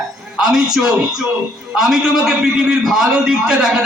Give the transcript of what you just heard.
আমি চোখ, আমি তোমাকে পৃথিবীর ভালো দিকটা দেখাতে।